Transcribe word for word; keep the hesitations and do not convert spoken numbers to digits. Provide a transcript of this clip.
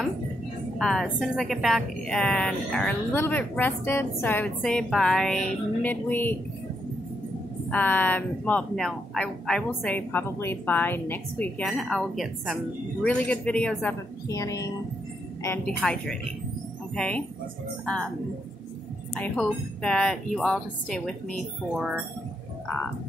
Uh, as soon as I get back and are a little bit rested, so I would say by midweek, um, well, no, I, I will say probably by next weekend, I'll get some really good videos up of canning and dehydrating, okay? Um, I hope that you all just stay with me for, um,